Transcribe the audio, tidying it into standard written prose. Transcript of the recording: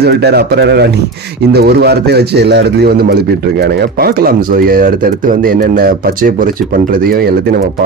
சொல்லிட்டாரு. அப்புறம் என்னடா நீ இந்த ஒரு வாரத்தை வச்சு எல்லா இடத்துலையும் வந்து மழுப்பிட்டு இருக்கானுங்க. பார்க்கலாம். ஸோ அடுத்தடுத்து வந்து என்னென்ன பச்சையை புரட்சி பண்ணுறதையும் எல்லாத்தையும் நம்ம.